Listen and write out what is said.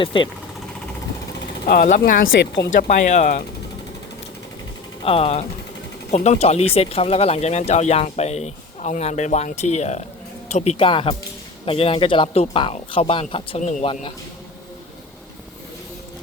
เสร็จ รับงานเสร็จผมจะไป ผมต้องจอด reset ครับ แล้วก็หลังจากนั้นจะเอายางไปเอางานไปวางที่ โทปิก้าครับ หลังจากนั้นก็จะรับตู้เปล่าเข้าบ้านพักสักหนึ่งวันนะ